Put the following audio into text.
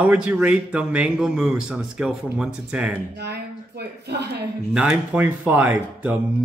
How would you rate the mango mousse on a scale from 1 to 10? 9.5. 9.5. The